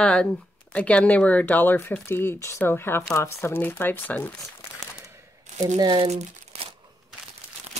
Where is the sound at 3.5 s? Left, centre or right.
Left.